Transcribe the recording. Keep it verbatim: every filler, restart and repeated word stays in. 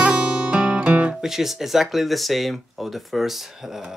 Which is exactly the same of the first uh,